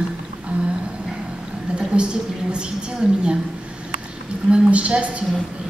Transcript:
До такой степени восхитила меня. И, к моему счастью,